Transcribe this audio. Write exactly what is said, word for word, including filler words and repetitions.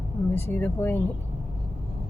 ಸೀದಾ ಪೋಯಿನಿ.